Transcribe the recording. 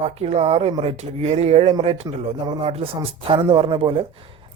ബാക്കിയുള്ള 6 എമിറേറ്റിൽ, UAE 7 emirate ഉണ്ടല്ലോ, നമ്മുടെ നാട്ടിലെ സംസ്ഥാനം എന്ന് പറഞ്ഞ പോലെ.